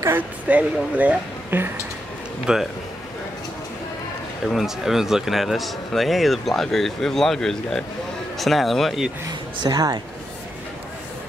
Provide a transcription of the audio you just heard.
Standing over there. But everyone's looking at us like, hey, the vloggers, we're vloggers, guys. So now, I want you say hi.